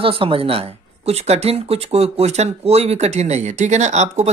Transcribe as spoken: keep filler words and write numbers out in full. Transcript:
सा समझना है, कुछ कठिन कुछ क्वेश्चन कोई भी कठिन नहीं है, ठीक है ना। आपको बस।